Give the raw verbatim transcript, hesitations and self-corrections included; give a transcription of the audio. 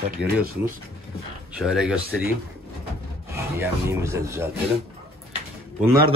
Görüyorsunuz. Şöyle göstereyim. Şu yemliğimizi de düzeltelim. Bunlar da